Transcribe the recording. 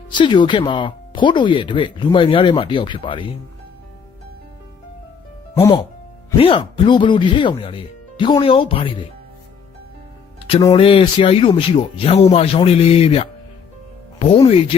စစ်ကြိုခေတ်မှာဖိုးတုတ်ရဲ့တပည့်လူမိုက်များထဲမှာတယောက်ဖြစ်ပါတယ်။မောင်မောင်မင်းကဘလို့ဘလို့ဒီထဲရောက်နေရလဲ။ဒီကောင်တွေရောဘာတွေလဲ။ကျွန်တော်လဲဆရာကြီးတို့မရှိတော့ရန်ကုန်မှာရောင်းနေလေဗျ။ဘုံတွေ။